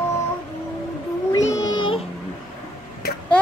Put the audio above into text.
Duli.